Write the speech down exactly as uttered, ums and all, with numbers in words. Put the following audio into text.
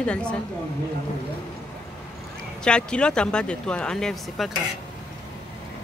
Dans le sac. Tu as la culotte en bas de toi, enlève, c'est pas grave.